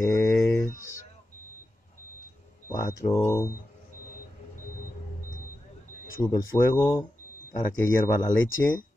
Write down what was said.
3, 4. Sube el fuego para que hierva la leche.